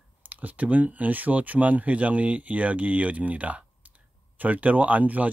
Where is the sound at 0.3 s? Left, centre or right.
Right.